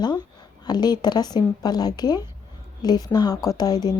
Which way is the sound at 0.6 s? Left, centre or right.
Centre.